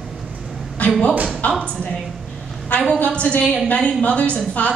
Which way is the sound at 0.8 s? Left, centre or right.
Left.